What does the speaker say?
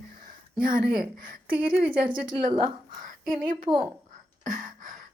ഞാൻ തീരെ വിചാരിച്ചിട്ടില്ലല്ലോ. ഇനിയിപ്പോൾ.